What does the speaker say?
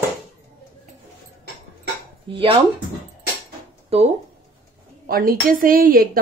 यम। तो और नीचे से ये एकदम।